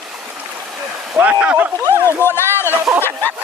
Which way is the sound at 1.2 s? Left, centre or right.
Right.